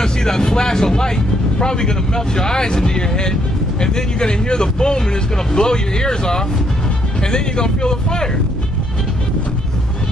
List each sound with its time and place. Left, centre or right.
0.0 s speech: left